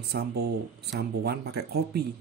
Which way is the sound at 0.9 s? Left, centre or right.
Right.